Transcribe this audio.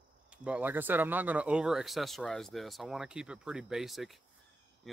But like I said, I'm not going to over accessorize this. I want to keep it pretty basic.